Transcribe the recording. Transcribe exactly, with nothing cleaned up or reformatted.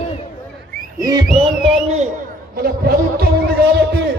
ఈ ప్రాంతాన్ని మన ప్రభుత్వం ఉంది కాబట్టి.